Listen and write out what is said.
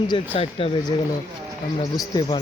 যে 4টা বেজে গেল আমরা বুঝতে পারলাম।